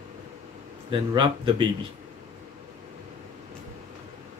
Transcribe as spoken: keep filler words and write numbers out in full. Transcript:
Then wrap the baby.